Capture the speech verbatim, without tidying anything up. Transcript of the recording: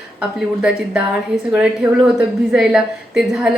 आपली उडदाची डाळ हे सगळं ठेवलं होतं भिजायला, ते झालं.